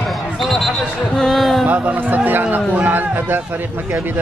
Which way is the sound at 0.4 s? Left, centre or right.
Centre.